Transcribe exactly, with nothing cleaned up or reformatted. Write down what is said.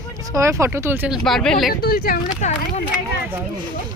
সবাই ফটো তুলছে, barbell lake. তুলছে, আমরা তো আসবো না।